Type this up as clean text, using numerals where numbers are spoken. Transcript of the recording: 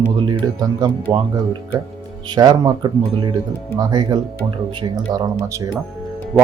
முதலீடு, தங்கம் வாங்க விற்க, ஷேர் மார்க்கெட் முதலீடுகள், நகைகள் போன்ற விஷயங்கள் தாராளமாக செய்யலாம்.